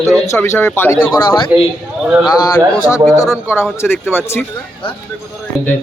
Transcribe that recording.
উৎসব হিসাবে পালিত করা হয়। আর প্রসাদ বিতরণ করা হচ্ছে দেখতে পাচ্ছি।